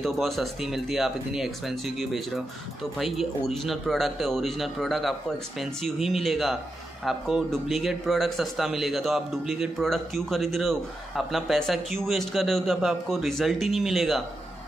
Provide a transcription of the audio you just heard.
तो बहुत सस्ती मिलती है, आप इतनी एक्सपेंसिव क्यों बेच रहे हो? तो भाई ये ओरिजिनल प्रोडक्ट है, ओरिजिनल प्रोडक्ट आपको एक्सपेंसिव ही मिलेगा, आपको डुप्लीकेट प्रोडक्ट सस्ता मिलेगा। तो आप डुप्लीकेट प्रोडक्ट क्यों खरीद रहे हो, अपना पैसा क्यों वेस्ट कर रहे हो, तो अब आपको रिजल्ट ही नहीं मिलेगा।